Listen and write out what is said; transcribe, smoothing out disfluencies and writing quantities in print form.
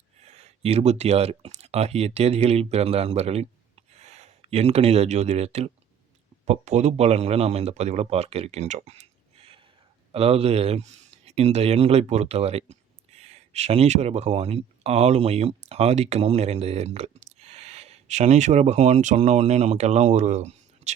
26 ஆகிய தேதிகளில் பிறந்த அன்பர்களின் எண்கணித ஜோதிடத்தில் பொது பலன்களை நாம் இந்த பதிவில் பார்க்க இருக்கின்றோம். அதாவது இந்த எண்களை பொறுத்தவரை சனீஸ்வர பகவானின் ஆளுமையும் ஆதிக்கமும் நிறைந்த எண்கள். சனீஸ்வர பகவான் சொன்ன உடனே நமக்கெல்லாம் ஒரு